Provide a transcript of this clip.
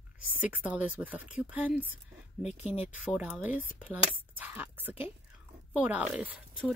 $6 worth of coupons, making it $4 plus tax, okay? $4, $2.